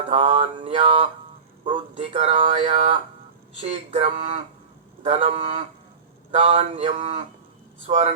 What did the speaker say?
ధాన్య వృద్ధికరాయ శీఘ్రం ధనం ధాన్యం.